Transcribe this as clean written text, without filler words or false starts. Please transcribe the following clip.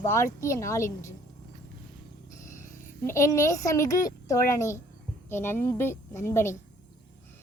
வாழ்த்திய நாள் இன்று. என் நேசமிகு தோழனே, என் அன்பு நண்பனே.